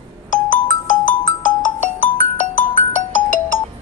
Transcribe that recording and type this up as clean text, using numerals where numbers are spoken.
(no speech)